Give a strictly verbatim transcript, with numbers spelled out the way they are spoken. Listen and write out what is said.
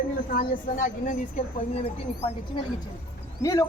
నీళ్ళు స్నానం చేస్తుందని ఆ గిన్నె తీసుకెళ్ళి పొయ్యి మీద పెట్టి నిప్పంటించి వెలిగించింది. నీళ్ళు.